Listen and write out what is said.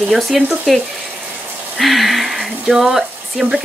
Yo siento que yo siempre que